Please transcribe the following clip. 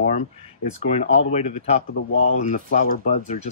It's going all the way to the top of the wall, and the flower buds are just